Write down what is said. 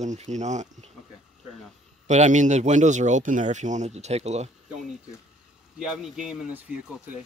You not. Okay, fair enough. But I mean, the windows are open there if you wanted to take a look. Don't need to. Do you have any game in this vehicle today?